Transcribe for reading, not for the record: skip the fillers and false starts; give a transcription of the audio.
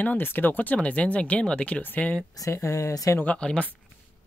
なんですけど、こっちでもね、全然ゲームができる性能があります。